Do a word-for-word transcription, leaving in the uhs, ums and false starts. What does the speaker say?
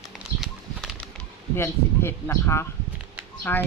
เดือนสิบเอ็ดนะคะ ให้